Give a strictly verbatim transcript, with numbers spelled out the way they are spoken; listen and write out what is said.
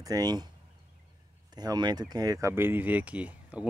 Tem, tem realmente o que eu acabei de ver aqui. Algum